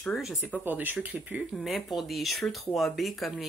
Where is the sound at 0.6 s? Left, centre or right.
Right.